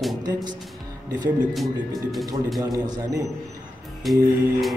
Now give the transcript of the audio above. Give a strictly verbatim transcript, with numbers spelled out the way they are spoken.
Contexte des faibles cours de, de pétrole des dernières années. Et